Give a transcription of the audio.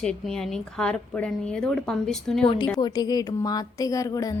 చట్నీ అని, కారపొడి అని ఏదో ఒకటి పంపిస్తూనే పోటీ పోటీగా ఇటు మా అత్తయ్య గారు కూడా.